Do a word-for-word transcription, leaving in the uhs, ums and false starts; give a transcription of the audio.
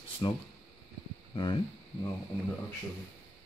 Snug. Alright, now I'm gonna actually.